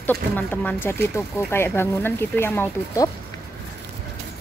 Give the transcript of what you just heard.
Tutup teman-teman. Jadi toko kayak bangunan gitu yang mau tutup.